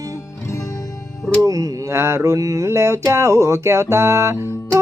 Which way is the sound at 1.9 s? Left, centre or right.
Right.